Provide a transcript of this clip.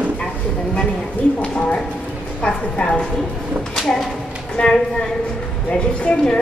Active and running at MEPA are hospitality, chef, maritime, registered nurse.